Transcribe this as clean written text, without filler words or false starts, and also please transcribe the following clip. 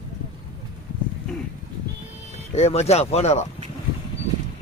ஏ மச்சான், ஃபோன்.